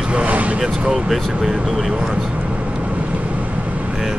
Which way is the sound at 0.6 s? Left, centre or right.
Centre.